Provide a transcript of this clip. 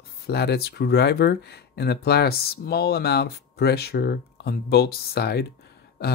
flathead screwdriver and apply a small amount of pressure on both sides.